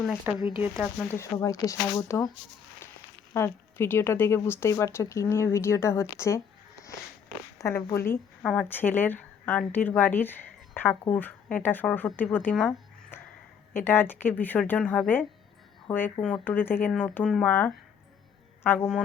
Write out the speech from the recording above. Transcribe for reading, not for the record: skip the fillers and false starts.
একটা ভিডিওতে আপনাদের সবাইকে স্বাগত। আর ভিডিওটা দেখে বুঝতেই পারছো কী নিয়ে ভিডিওটা হচ্ছে। তাহলে বলি, আমার ছেলের আন্টির বাড়ির ঠাকুর, এটা সরস্বতী প্রতিমা। এটা আজকে বিসর্জন হবে, হয়ে কুমোরটুলি থেকে নতুন মা আগমন।